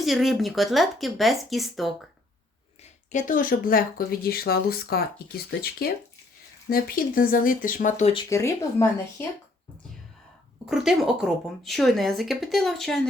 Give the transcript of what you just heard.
Рибні котлетки без кісток. Для того, щоб легко відійшла луска і кісточки, необхідно залити шматочки риби, в мене хек, крутим окропом. Щойно я закипятила в чайник.